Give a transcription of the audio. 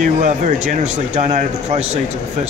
You very generously donated the proceeds of the first